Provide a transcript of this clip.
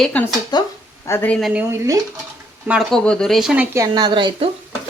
ಅನಿಸುತ್ತೋ ಅದರಿಂದ ನೀವು ಇಲ್ಲಿ ಮಾಡ್ಕೋಬೋದು. ರೇಷನ್ ಅಕ್ಕಿ ಅನ್ನ ಆದರೂ ಆಯಿತು.